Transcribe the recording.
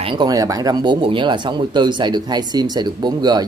Con này là bản RAM 4, bộ nhớ là 64, xài được 2 sim, xài được 4G.